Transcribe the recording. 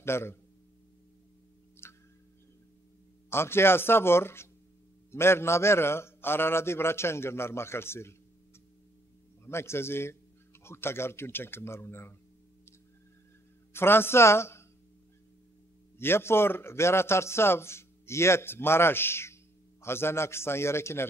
Անգլիա ըսաւ, որ մեր նաւերը Արարատի վրայ չեն կրնար մագլցիլ։ Մենք ձեզի օգտակարութիւն չենք կրնար ունենալ։ Ֆրանսա, երբ որ վերադարձաւ ետ Մարաշ, 1923-ին էր։